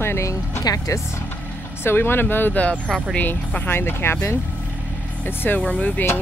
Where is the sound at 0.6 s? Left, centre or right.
Left.